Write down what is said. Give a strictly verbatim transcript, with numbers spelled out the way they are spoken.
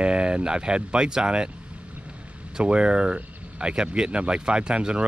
And I've had bites on it to where I kept getting them like five times in a row.